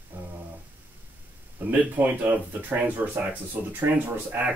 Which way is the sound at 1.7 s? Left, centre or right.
Right.